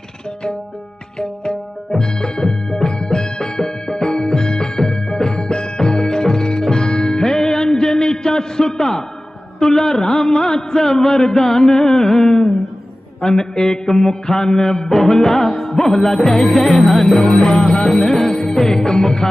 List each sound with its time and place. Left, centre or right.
1.2 s music: centre
9.6 s mantra: centre
17.2 s music: left